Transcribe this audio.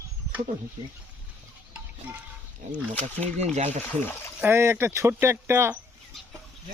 ছোট হয়েছে। আমি মোটা খেয়ে দিয়ে জালটা খোলো। এই একটা ছোট্ট একটা।